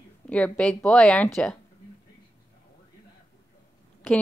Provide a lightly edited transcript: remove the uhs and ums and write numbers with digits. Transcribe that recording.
You're a big boy, aren't you? Can